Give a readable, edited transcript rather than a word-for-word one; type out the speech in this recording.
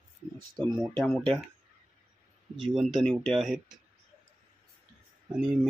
मस्त मोठ्या मोठ्या जिवंत निवट्या आहेत. आणि.